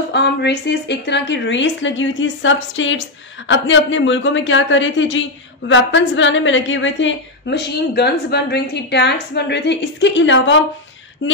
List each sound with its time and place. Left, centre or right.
0.1 s speech: left